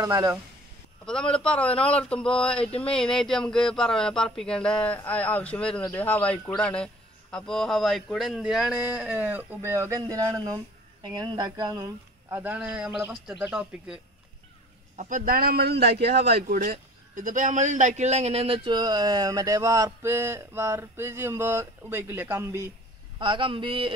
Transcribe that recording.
പറഞ്ഞാലോ. അപ്പോൾ നമ്മൾ പറവനെ വളർത്തുമ്പോൾ ഏറ്റവും മെയിനായിട്ട് നമുക്ക് പറവനെ പറപ്പിക്കേണ്ട ആവശ്യം വരുന്നത് ഹവായിക്കൂടാണ്. അപ്പോൾ ഹവായിക്കൂട് എന്തിനാണ് ഉപയോഗം, എന്തിനാണെന്നും എങ്ങനെ ഉണ്ടാക്കാമെന്നും അതാണ് നമ്മളെ ഫസ്റ്റത്തെ ടോപ്പിക്ക്. അപ്പോൾ ഇതാണ് നമ്മൾ ഉണ്ടാക്കിയ ഹവായിക്കൂട്. ഇതിപ്പോൾ നമ്മൾ ഉണ്ടാക്കിയുള്ള എങ്ങനെയാന്ന് വെച്ചാൽ മറ്റേ വാർപ്പ് ചെയ്യുമ്പോൾ ഉപയോഗിക്കില്ലേ കമ്പി, ആ കമ്പി.